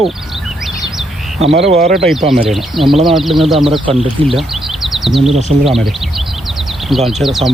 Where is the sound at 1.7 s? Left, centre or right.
Right.